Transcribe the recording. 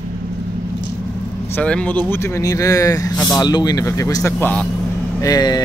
Saremmo dovuti venire ad Halloween perché questa qua è